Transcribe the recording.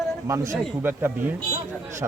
মানুষের খুব একটা ভিড়।